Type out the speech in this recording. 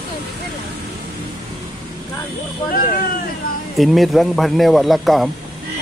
इनमें रंग भरने वाला काम।